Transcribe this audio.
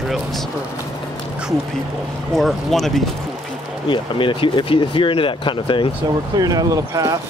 Trails for cool people or wannabe cool people. Yeah, I mean, if you're into that kind of thing. So we're clearing out a little path.